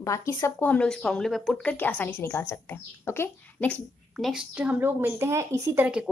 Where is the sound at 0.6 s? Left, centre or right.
Left.